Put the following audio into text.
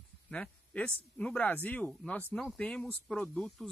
Né? No Brasil, nós não temos produtos